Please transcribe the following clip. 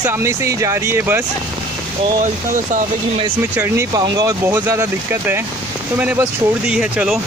सामने से ही जा रही है बस, और इतना तो साफ है कि मैं इसमें चढ़ नहीं पाऊँगा और बहुत ज़्यादा दिक्कत है, तो मैंने बस छोड़ दी है। चलो।